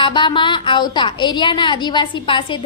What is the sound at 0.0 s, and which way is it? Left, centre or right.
A woman's voice, centre.